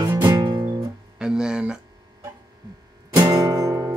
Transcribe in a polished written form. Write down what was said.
And then